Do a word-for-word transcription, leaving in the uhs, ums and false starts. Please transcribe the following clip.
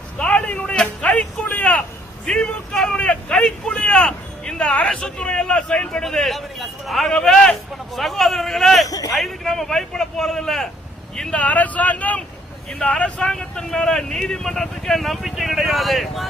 ஸ்டாலினுடைய கைக்கூலியா, திமுக கைக்கூலியா இந்த அரசு துறை எல்லாம் செயல்படுது. ஆகவே சகோதரர்களே, இதுக்கு நாம பயப்பட போறதில்ல. இந்த அரசாங்கம், இந்த அரசாங்கத்தின் மேல நீதிமன்றத்துக்கே நம்பிக்கை கிடையாது.